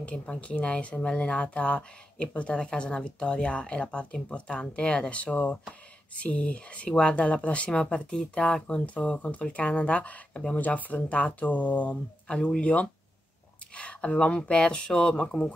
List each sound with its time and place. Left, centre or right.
0.0 s speech: centre